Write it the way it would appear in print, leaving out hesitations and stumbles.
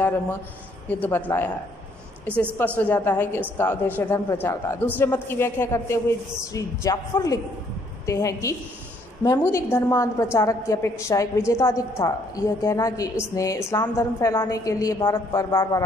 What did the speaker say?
धर्म युद्ध बतलाया है। इससे स्पष्ट हो जाता है कि उसका उद्देश्य धर्म प्रचार था। दूसरे मत की व्याख्या करते हुए श्री जाफर लिखते हैं कि महमूद एक धर्मांध प्रचारक की अपेक्षा एक विजेता अधिक था। यह कहना कि उसने इस्लाम धर्म फैलाने के लिए भारत पर बार बार।